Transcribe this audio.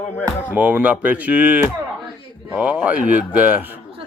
Мов на печі. Ой, іде.